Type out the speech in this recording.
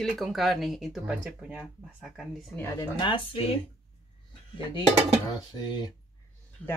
Chili con carne itu Pace punya masakan. Di sini ada nasi. Jadi Nasi.